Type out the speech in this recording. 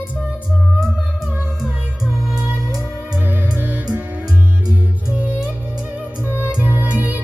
ชื่นชูเหมือนดังไฟฝัน ยิ่งคิดคราใด